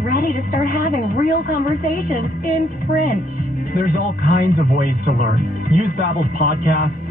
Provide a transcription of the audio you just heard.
Ready to start having real conversations in French. There's all kinds of ways to learn. Use Babbel's podcasts,